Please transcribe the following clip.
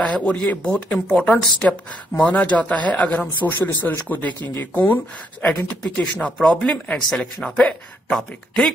है और ये बहुत इंपॉर्टेंट स्टेप माना जाता है अगर हम सोशल रिसर्च को देखेंगे। कौन? Identification of problem and selection of a topic, ठीक।